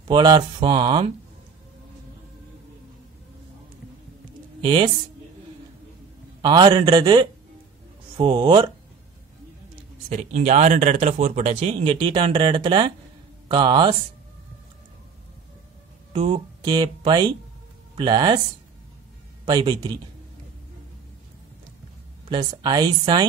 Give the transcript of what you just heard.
Polar form is rன்றது 4. சரி, இங்க rன்ற இடத்துல 4 போட்டாச்சு. இங்க தீட்டான்ற இடத்துல cos 2k pi plus pi by 3 plus I sin.